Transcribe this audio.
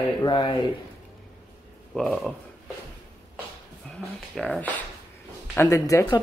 Right. Whoa. Oh my gosh. And the deck up.